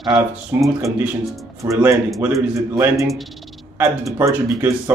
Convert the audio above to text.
have smooth conditions for a landing, whether it is a landing at the departure because